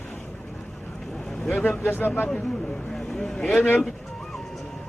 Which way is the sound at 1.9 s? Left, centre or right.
Left.